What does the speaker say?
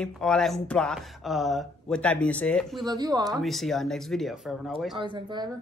All that hoopla. With that being said, we love you all. And we see y'all next video. Forever and always. Always and forever.